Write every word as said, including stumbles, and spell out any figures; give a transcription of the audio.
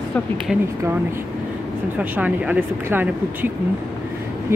Die kenne ich gar nicht. Das sind wahrscheinlich alles so kleine Boutiquen. Hier.